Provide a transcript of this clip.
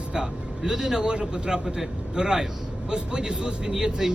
Христа людина може потрапити до раю. Господь Ісус, Він є цей.